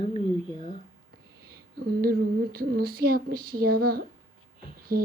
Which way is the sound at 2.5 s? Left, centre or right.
Right.